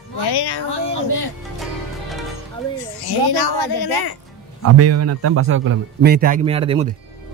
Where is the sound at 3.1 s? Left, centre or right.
Left.